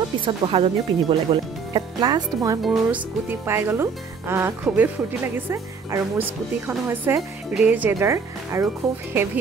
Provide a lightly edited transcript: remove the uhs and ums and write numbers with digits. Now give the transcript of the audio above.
পিছত বহাজনীও পিন্ধিব লাগিব। এট লাষ্ট মই মোৰ স্কুটি পাই গ'লোঁ, খুবেই ফূৰ্তি লাগিছে। আৰু মোৰ স্কুটিখন হৈছে ৰে জেডাৰ আৰু খুব হেভি।